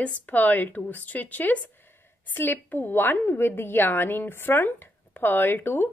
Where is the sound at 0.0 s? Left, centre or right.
Left.